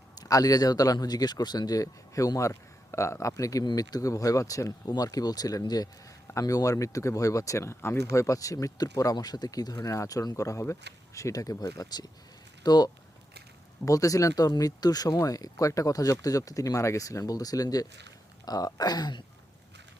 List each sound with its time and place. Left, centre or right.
0.2 s speech: left
3.6 s speech: left
13.8 s speech: left